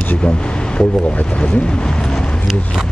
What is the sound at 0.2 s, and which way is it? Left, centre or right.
Speech, left.